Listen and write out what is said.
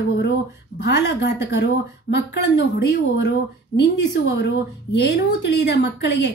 ಬಾಲಘಾತಕರು, ಮಕ್ಕಳನ್ನು ಹೊಡೆಯುವವರು, ನಿಂದಿಸುವವರು, ಏನೂ ತಿಳಿಯದ ಮಕ್ಕಳಿಗೆ.